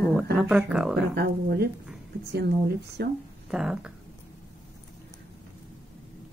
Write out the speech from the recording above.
Вот, мы прокалываем. Прокололи, потянули все. Так.